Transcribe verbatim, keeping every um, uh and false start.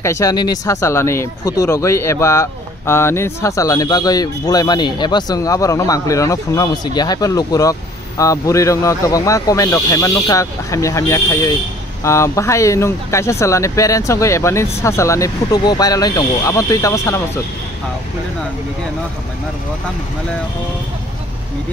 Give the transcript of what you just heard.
Kaisa nini sasalani photo rogoi eba nini sasalani bagoi bulaimani eba chwng aborokno mangpili rokno phunukna muchungya haiphano lukurok burui rokno kwbangma comment rok khaima nukha hamya hamya khaiwi bahai nwng kaisa chwlani parents wngwi eba nini sasalani photo bo viral wngwi tongo abo tui tamo sana muchuk. Puilano ang media no hambai ma rwo, tamni hwnmale o.